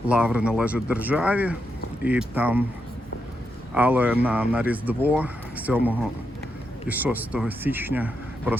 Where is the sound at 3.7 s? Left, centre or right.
Centre.